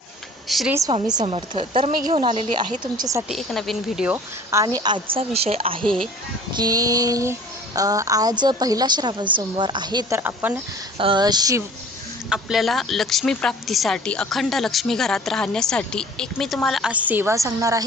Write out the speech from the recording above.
श्री स्वामी समर्थ. तर मी घेऊन आलेली आहे तुमच्यासाठी एक नवीन व्हिडिओ आणि आजचा विषय आहे की आज पहिला श्रावण सोमवार आहे. तर आपण आपल्याला लक्ष्मी प्राप्तीसाठी, अखंड लक्ष्मी घरात राहण्यासाठी एक मी तुम्हाला आज सेवा सांगणार आहे.